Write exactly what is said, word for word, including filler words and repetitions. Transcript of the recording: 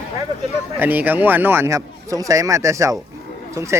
อันนี้ก็ง่วนอนครับ สงสัยมาแต่เช้า สงสัย